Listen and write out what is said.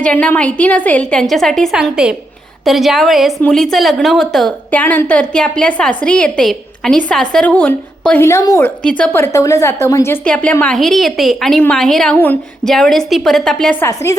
ज्यांना माहिती नसेल त्यांच्यासाठी सांगते. तर ज्यावेळेस मुलीचं लग्न होतं त्यानंतर ती आपल्या सासरी येते आणि सासरहून पहिलं मूळ तिचं परतवलं जातं, म्हणजेच ती आपल्या माहेरी येते आणि माहेराहून ज्यावेळेस ती परत आपल्या सासरी.